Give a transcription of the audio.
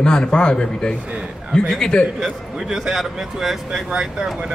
9 to 5 every day. Shit. You get that. We just had a mental aspect right there when.